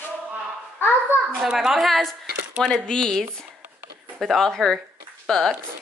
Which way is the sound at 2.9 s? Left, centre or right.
Centre.